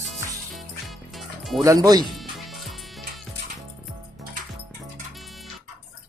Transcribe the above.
Mulan boy.